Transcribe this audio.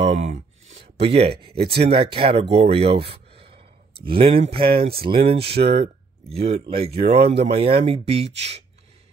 But yeah, it's in that category of linen pants, linen shirt. You're on the Miami beach.